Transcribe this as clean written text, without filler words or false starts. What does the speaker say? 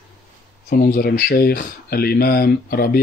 Von unserem Sheikh Al-Imam Rabi.